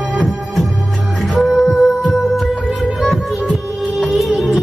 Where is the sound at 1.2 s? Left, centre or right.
Centre.